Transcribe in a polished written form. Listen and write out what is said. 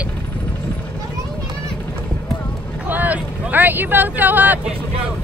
Close. All right, you both go up.